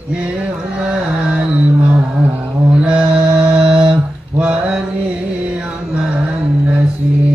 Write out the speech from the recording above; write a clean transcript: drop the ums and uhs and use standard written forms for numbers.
Ni'mal maula wa ni'man nasir.